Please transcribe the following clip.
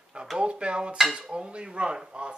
Now both balances only run off